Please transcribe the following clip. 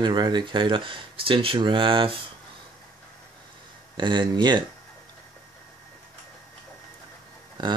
Eradicator, Extinction Wrath, and yeah.